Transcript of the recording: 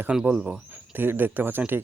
এখন বলবো। দেখতে পাচ্ছেন ঠিক।